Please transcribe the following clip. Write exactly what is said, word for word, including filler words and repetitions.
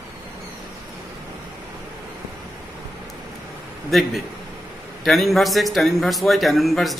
দেখবে tan inverse x, tan inverse y, tan inverse.